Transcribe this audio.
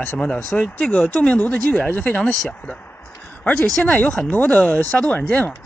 什么的，所以这个中病毒的几率还是非常的小的。而且现在有很多的杀毒软件嘛。